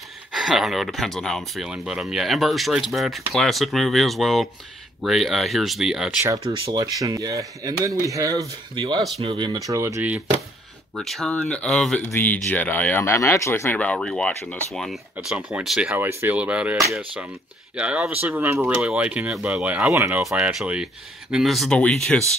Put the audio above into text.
I don't know, it depends on how I'm feeling, but yeah, Empire Strikes Back, classic movie as well. Right, here's the chapter selection. Yeah, and then we have the last movie in the trilogy, Return of the Jedi. I'm actually thinking about rewatching this one at some point to see how I feel about it, I guess. Yeah, I obviously remember really liking it, but like, I want to know if I actually, I mean, this is the weakest.